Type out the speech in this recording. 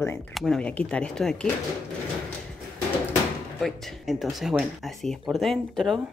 Dentro. Bueno, voy a quitar esto de aquí. Entonces, bueno, así es por dentro.